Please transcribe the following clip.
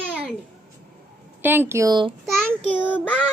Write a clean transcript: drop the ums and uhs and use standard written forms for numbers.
చేయండి. Thank you. Thank you, bye.